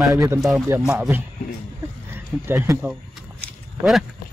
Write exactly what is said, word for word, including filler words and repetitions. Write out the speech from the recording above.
ម៉ែវាដណ្ដើមពីអាម៉ាក់វិញចាញ់ទៅគាត់។